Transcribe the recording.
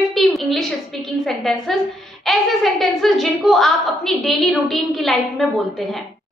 50 English speaking sentences, ऐसे sentences जिनको आप अपनी डेली रूटीन की लाइफ में बोलते हैं।